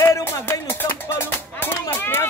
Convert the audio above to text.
Era uma vez no São Paulo, uma criança.